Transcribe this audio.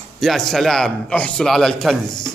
يا سلام، احصل على الكنز.